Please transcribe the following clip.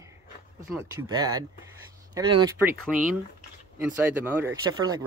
Doesn't look too bad. Everything looks pretty clean inside the motor, except for like